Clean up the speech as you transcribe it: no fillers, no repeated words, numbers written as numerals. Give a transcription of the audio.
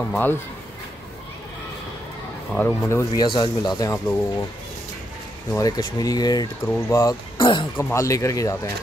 माल। और मनोज भैया से आज मिलाते हैं आप लोगों को, हमारे कश्मीरी गेट करोल बाग का माल लेकर के जाते हैं।